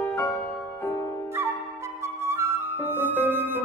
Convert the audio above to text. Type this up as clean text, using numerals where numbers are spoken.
(no speech)